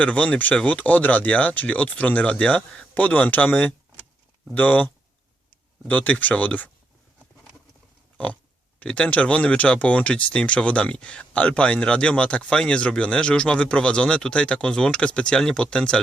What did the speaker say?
Czerwony przewód od radia, czyli od strony radia, podłączamy do tych przewodów. O, czyli ten czerwony by trzeba połączyć z tymi przewodami. Alpine Radio ma tak fajnie zrobione, że już ma wyprowadzone tutaj taką złączkę specjalnie pod ten cel.